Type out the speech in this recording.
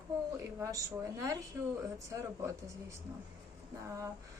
І вашу енергію, це робота, звісно.